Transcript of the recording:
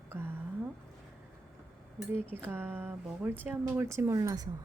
우리 애기가 먹을지 안 먹을지 몰라서.